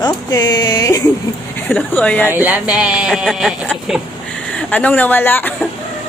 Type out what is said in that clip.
Okay. Hello, Kuya. May lami! Anong nawala?